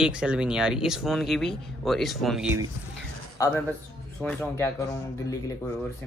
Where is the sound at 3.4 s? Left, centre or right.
Centre.